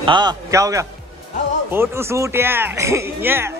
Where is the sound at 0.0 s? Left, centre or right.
Centre.